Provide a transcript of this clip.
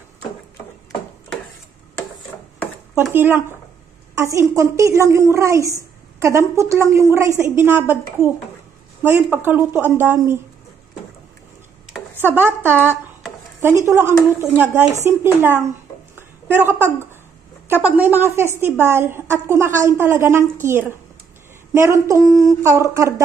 Konti lang. As in, konti lang yung rice. Kadampot lang yung rice na ibinabad ko. Ngayon, pagkaluto, ang dami. Sa bata, ganito lang ang luto niya, guys. Simple lang. Pero kapag may mga festival at kumakain talaga ng kheer, meron tong.